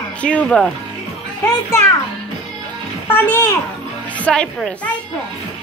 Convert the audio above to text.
Cuba. Curacao. Bonaire. Cyprus. Cyprus.